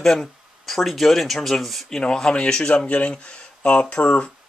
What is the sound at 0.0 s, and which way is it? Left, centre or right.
Speech, centre.